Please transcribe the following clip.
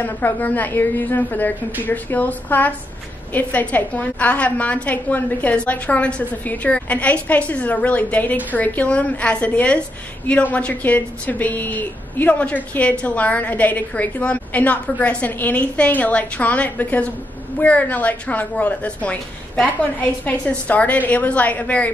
On the program that you're using for their computer skills class, if they take one. I have mine take one because electronics is the future, and ACE-PACES is a really dated curriculum as it is. You don't want your kid to be, you don't want your kid to learn a dated curriculum and not progress in anything electronic, because we're in an electronic world at this point. Back when ACE-PACES started, it was like a very